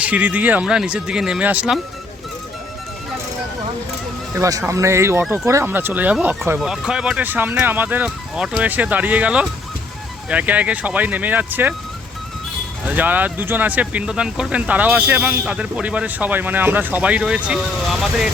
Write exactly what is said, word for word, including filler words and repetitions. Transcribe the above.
সিঁড়ি দিয়ে আমরা নিচের দিকে নেমে আসলাম। এবার সামনে এই অটো করে আমরা চলে যাব অক্ষয় বট। অক্ষয় বটের সামনে আমাদের অটো এসে দাঁড়িয়ে গেল। একে একে সবাই নেমে যাচ্ছে। যারা দুজন আছে পিণ্ডদান করবেন তারাও আছে এবং তাদের পরিবারের সবাই, মানে আমরা সবাই রয়েছি। আমাদের।